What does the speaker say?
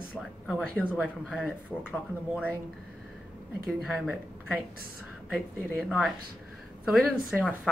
It's like, oh, he was away from home at 4 o'clock in the morning and getting home at 8:30 at night. So we didn't see my